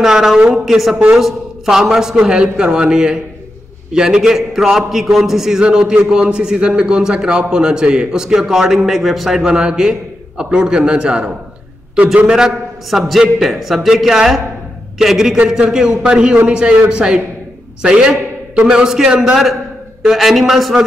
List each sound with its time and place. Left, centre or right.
0.0 s a man's voice: centre
9.5 s a man's voice: centre
15.3 s a man's voice: centre